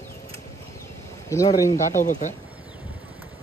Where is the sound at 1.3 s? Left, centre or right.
Centre.